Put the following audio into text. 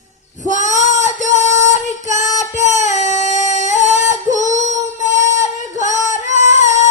ফজর কাটে ঘুমের ঘরে।